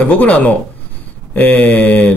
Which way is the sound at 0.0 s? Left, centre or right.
Centre.